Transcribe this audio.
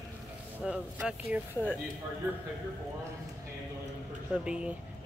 So the back of your foot would be